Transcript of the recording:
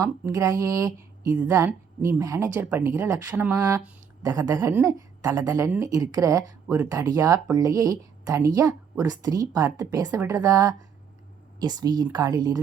என்கிறாயே, இதுதான் நீ மேனேஜர் பண்ணுகிற லட்சணமா? தகதகன்னு தலதலன்னு இருக்கிற ஒரு தடியா பிள்ளையை தனியாக ஒரு ஸ்திரீ பார்த்து பேச விடுறதா? எஸ்வியின் காலில்.